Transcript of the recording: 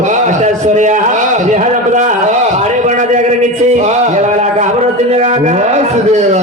అష్టైశ్వర్య సంపద పాడే బండ దగ్గరనిచ్చి ఇలా కాపురొచ్చింది కాక. వాసుదేవ.